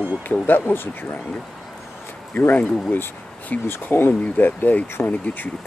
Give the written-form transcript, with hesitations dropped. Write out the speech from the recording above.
Were killed. That wasn't your anger. Your anger was he was calling you that day trying to get you to